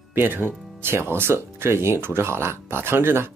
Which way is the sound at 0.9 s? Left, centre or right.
Right.